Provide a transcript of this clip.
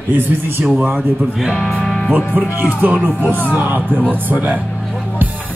Je zbytečně uvádět, protože od prvních tónů poznáte, o co jde.